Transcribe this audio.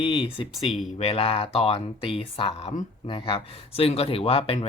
14 เวลาตอนตี 3นะครับ ซึ่งก็ถือว่าเป็น